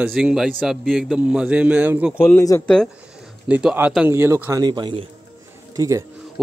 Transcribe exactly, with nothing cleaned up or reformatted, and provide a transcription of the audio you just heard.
सिंह भाई साहब भी एकदम मज़े में है, उनको खोल नहीं सकते हैं, नहीं तो आतंक ये लोग खा नहीं पाएंगे, ठीक है।